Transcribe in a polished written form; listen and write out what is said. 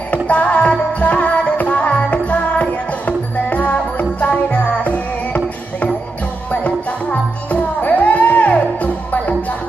ตาตาตาตาตาya tumตาบุญไปนาเอ สยันตุมมลกากิยา ตุมมลกา